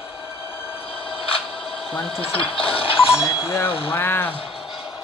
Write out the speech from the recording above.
1, 2, 3. Let's go. Wow.